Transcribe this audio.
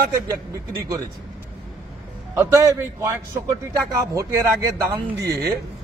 বিক্রি করেছে। অতএব এই কয়েকশো কোটি টাকা ভোটের আগে দান দিয়ে।